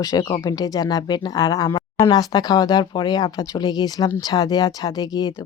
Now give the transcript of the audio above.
অবশ্যই কমেন্টে জানাবেন। আর আমরা নাস্তা খাওয়া দাওয়ার পরে আমরা চলে গিয়েছিলাম ছাদে, আর ছাদে গিয়ে তো।